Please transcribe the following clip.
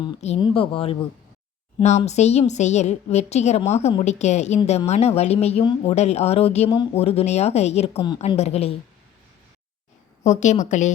இன்ப வாழ்வு. நாம் செய்யும் செயல் வெற்றிகரமாக முடிக்க இந்த மன வலிமையும் உடல் ஆரோக்கியமும் உறுதுணையாக இருக்கும் அன்பர்களே. ஓகே மக்களே.